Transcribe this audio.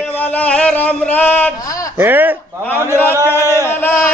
वाला है रामराज। है? रामराज आने वाला।